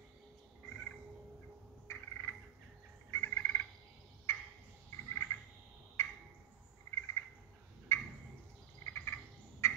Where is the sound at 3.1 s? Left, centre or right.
Left.